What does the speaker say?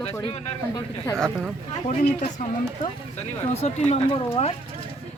করি, ডিউটিতে থাকি। আপনার নাম? পরিমিতা সামন্ত, 64 নম্বর ওয়ার্ড।